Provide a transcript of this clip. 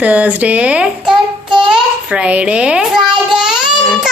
Thursday, Friday. Friday.